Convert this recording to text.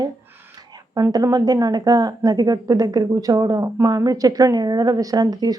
పంటల మధ్య నడక, నదిగట్టు దగ్గర కూర్చోవడం, మామిడి చెట్ల నీడలో విశ్రాంతి.